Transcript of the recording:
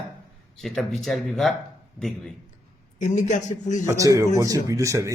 সেটা বিচার বিভাগ দেখবে। এমনি কি আজকে পুলিশ যোগাযোগ আচ্ছা, বলছি করেছিল? বিডিও সাহেব।